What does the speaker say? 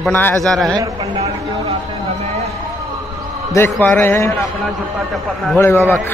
बनाया जा रहा है। देख पा रहे हैं भोले बाबा।